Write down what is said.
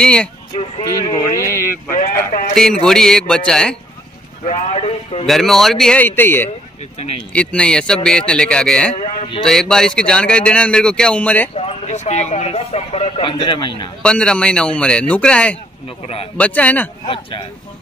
है। 3 घोड़ी है, एक बच्चा है। 3 घोड़ी एक बच्चा है। घर में और भी है, इतने ही है? इतने ही है, सब बेचने लेके आ गए हैं। तो एक बार इसकी जानकारी देना मेरे को, क्या उम्र है? इसकी उम्र 15 महीना। 15 महीना उम्र है। नुकरा है? नुकरा। बच्चा है ना? बच्चा है।